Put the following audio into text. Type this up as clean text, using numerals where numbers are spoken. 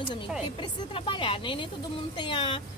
Meus amigos, porque precisa trabalhar, né? Nem todo mundo tem a